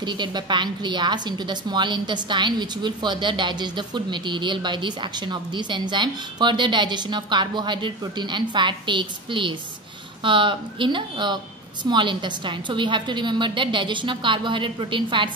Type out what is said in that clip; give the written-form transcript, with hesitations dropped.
Secreted by pancreas into the small intestine, which will further digest the food material. By this action of this enzyme, further digestion of carbohydrate, protein and fat takes place in small intestine. So we have to remember that digestion of carbohydrate, protein, fats.